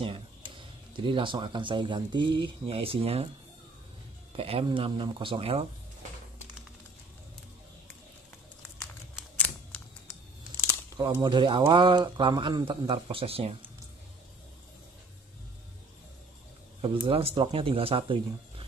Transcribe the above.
Jadi langsung akan saya ganti ini IC-nya PM660L. Kalau mau dari awal kelamaan ntar prosesnya. Kebetulan stoknya tinggal satu ini.